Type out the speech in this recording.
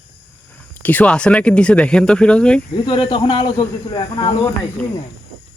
কিছু আছে নাকি নিচে দেখেন তো ফিরোজ ভাই। ভিতরে তখন আলো জ্বলতেছিল, এখন আলো নাই।